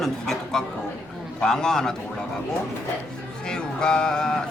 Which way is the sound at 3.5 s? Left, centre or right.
Centre.